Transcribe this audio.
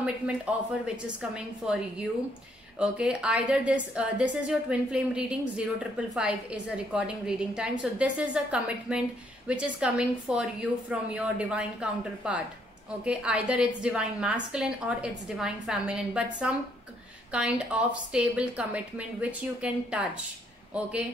Commitment offer which is coming for you. Okay, either this is your twin flame reading, 0555 is a recording reading time. So this is a commitment which is coming for you from your divine counterpart. Okay, either it's divine masculine or it's divine feminine, but some kind of stable commitment which you can touch. Okay.